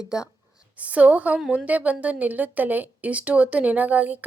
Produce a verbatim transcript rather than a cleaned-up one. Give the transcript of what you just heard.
ಸೋಹಮ್ ಮುಂದೆ ಬಂದು ನಿಲ್ಲುತ್ತಲೇ, ಇಷ್ಟು ಹೊತ್ತು ನಿನಗಾಗಿ.